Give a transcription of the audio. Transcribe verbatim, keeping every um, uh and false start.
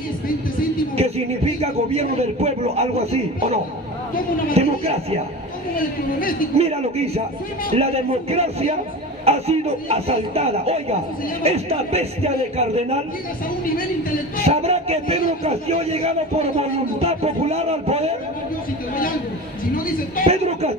Que significa gobierno del pueblo, algo así, ¿o no? Democracia. Mira lo que dice, la democracia ha sido asaltada. Oiga, esta bestia de cardenal, ¿sabrá que Pedro Castillo ha llegado por voluntad popular al poder? Pedro Castillo.